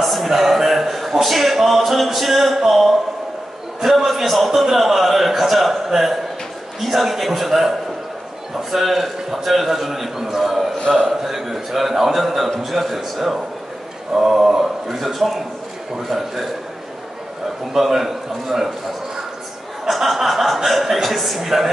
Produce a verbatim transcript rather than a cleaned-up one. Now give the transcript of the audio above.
맞습니다. 네. 혹시 어, 전현무 씨는 어, 드라마 중에서 어떤 드라마를 가장 네, 인상 깊게 보셨나요? 밥살, 밥 잘 사주는 예쁜 누나가 사실 그 제가 아는 나 혼자 산다가 동시간대였어요. 어, 여기서 처음 고백하는데 어, 본방을 밤 누나를 가서. 알겠습니다. 네.